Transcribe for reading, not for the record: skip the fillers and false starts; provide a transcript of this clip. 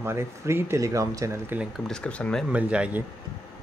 हमारे free Telegram channel के link description में मिल जाएगी।